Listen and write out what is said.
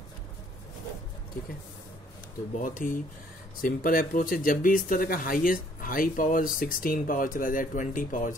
ठीक है, तो बहुत ही सिंपल अप्रोच है। जब भी इस तरह का high power 16 power चला जाए, 20 पावर।